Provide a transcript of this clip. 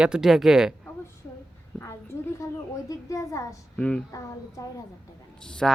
এত টাকা? অবশ্যই। আর যদি খালি ওই দিক দিয়ে যাস তাহলে 4000 টাকা।